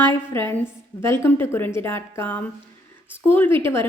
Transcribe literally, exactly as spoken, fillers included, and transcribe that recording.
Hi friends, welcome to Kurinji dot com. School விட்டு வரும்.